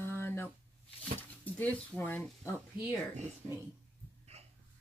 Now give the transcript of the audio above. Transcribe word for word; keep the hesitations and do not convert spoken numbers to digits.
Uh, no. This one up here is me.